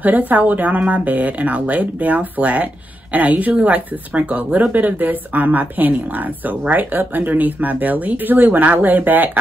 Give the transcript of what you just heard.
Put a towel down on my bed and I'll lay it down flat. And I usually like to sprinkle a little bit of this on my panty line. So right up underneath my belly. Usually when I lay back,